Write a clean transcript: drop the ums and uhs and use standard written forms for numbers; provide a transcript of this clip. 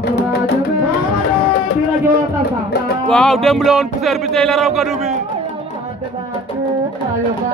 Waaw, démb la woon poussière bi, tey la raw gadu bi.